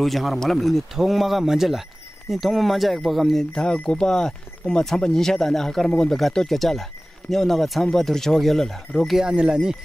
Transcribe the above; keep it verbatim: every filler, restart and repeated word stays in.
로지 하라 말람. 니 통마가 만절라. 니 통마 만자 약바감니 다 고바 엄마 참바 니샤다 나 하카르 먹은 가 또 짜라. 니 오나가 참바 두르 저기열라. 로게 아니라니.